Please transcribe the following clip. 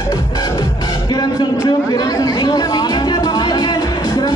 Kiran Sunchu, Kiran Sunchu, Kiran.